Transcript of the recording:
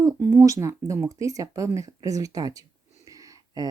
Можна домогтися певних результатів.